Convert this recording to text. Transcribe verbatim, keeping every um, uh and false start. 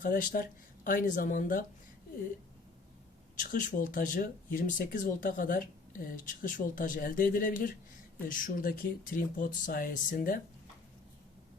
Arkadaşlar, aynı zamanda e, çıkış voltajı yirmi sekiz volta kadar e, çıkış voltajı elde edilebilir. E, şuradaki trimpot sayesinde.